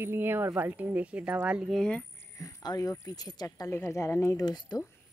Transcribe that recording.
लिए और बाल्टी में देखिए दवा लिए हैं और ये पीछे चट्टा लेकर जा रहा है। नहीं दोस्तों।